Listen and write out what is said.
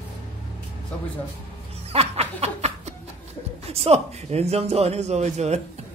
सबै छ। ह्यान्डसम छ भने सबै छ।